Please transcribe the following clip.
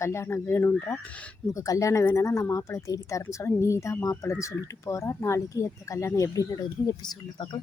கல்யாணம் வேணுன்றா. உனக்கு கல்யாணம் வேணும்னா நான் மாப்பிள்ளை தேடி தரேன்னு சொன்னால் நீ தான் மாப்பிள்ளைன்னு சொல்லிட்டு போகிறா. நாளைக்கு இந்த கல்யாணம் எப்படி நடக்குதுன்னு எபிசோடில் பார்க்கலாம்.